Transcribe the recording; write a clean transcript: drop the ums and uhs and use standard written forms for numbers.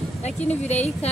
Lakini vile hii.